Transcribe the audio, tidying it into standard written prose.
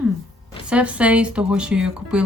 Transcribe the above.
Це все із того, що я купила.